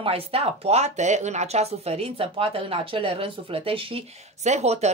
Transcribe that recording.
Mai stea, poate, în acea suferință, poate în acele răni sufletești și se hotărăște.